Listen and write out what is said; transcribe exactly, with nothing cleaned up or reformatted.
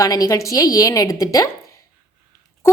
நிகழ்ச்சியை ஏன்னு எடுத்துட்டு.